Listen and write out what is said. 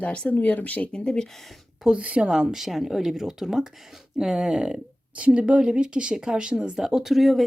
Dersen uyarım şeklinde bir pozisyon almış, yani öyle bir oturmak. Şimdi böyle bir kişi karşınızda oturuyor ve